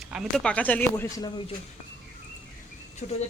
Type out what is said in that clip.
আমি তো পাকা চালিয়ে বসেছিলাম, ওই যে ছোটো যে।